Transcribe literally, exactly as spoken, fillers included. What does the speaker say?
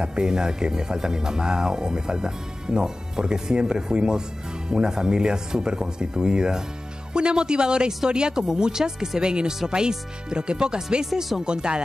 Pena que me falta mi mamá o me falta... No, porque siempre fuimos una familia súper constituida. Una motivadora historia como muchas que se ven en nuestro país, pero que pocas veces son contadas.